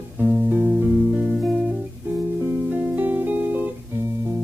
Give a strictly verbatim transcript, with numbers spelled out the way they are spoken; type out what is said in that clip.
(no speech)